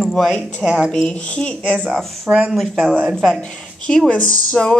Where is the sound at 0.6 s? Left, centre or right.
Centre.